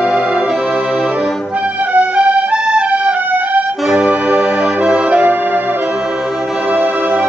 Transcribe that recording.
(no speech)